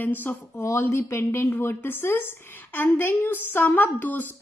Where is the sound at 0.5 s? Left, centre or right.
Left.